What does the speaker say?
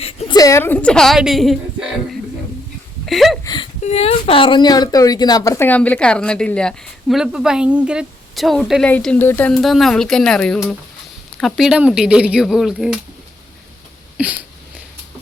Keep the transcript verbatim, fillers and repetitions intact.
ചേർന്ന് ചാടി. ഞാൻ പറഞ്ഞു അവള് തൊഴിക്കുന്ന അപ്പുറത്തെ കമ്പിൽ കറന്നിട്ടില്ല. ഇവളിപ്പോ ഭയങ്കര ചോട്ടലായിട്ടുണ്ട് കേട്ടോ. എന്താന്ന് അവൾക്ക് തന്നെ അറിയുള്ളൂ. അപ്പിയുടെ മുട്ടിയിട്ടായിരിക്കും ഇപ്പോൾ അവൾക്ക്.